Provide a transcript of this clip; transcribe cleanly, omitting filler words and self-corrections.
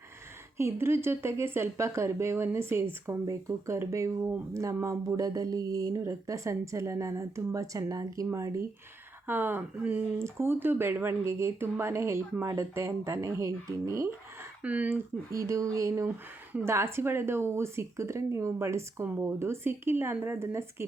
ಇದ್ರ ಜೊತೆಗೆ ಸ್ವಲ್ಪ ಕರಿಬೇವನ್ನು ಸೇರಿಸ್ಕೊಬೇಕು. ಕರಿಬೇವು ನಮ್ಮ ಬುಡದಲ್ಲಿ ಏನು ರಕ್ತ ಸಂಚಲನನ ತುಂಬ ಚೆನ್ನಾಗಿ ಮಾಡಿ ಕೂದಲು ಬೆಳವಣಿಗೆಗೆ ತುಂಬಾ ಹೆಲ್ಪ್ ಮಾಡುತ್ತೆ ಅಂತಲೇ ಹೇಳ್ತೀನಿ. ಇದು ಏನು ದಾಸವಾಳದ ಹೂವು ಸಿಕ್ಕಿದ್ರೆ ನೀವು ಬಳಸ್ಕೊಬೋದು, ಸಿಕ್ಕಿಲ್ಲ ಅಂದರೆ ಅದನ್ನು ಸ್ಕಿಪ್.